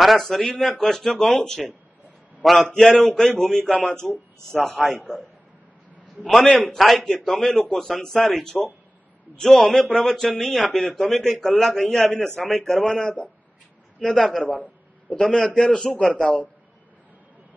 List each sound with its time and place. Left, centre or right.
0.0 s a man's voice: centre
0.5 s speech: centre
1.3 s a man's voice: left
2.6 s speech: centre
4.0 s speech: left
4.8 s a man's voice: centre
6.2 s speech: centre
6.7 s a man's voice: centre
12.4 s a man's voice: left
12.6 s speech: centre
14.1 s a man's voice: centre; by 16.4 s left